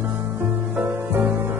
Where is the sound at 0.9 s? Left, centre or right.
Right.